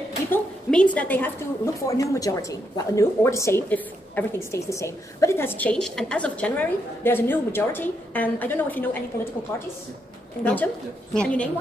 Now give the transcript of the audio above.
People means that they have to look for a new majority. Well, a new or the same if everything stays the same. But it has changed, and as of January, there's a new majority. And I don't know if you know any political parties in Belgium. Yeah. Can you name one?